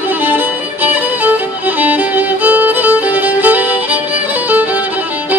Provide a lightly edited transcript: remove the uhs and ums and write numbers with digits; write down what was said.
(no speech)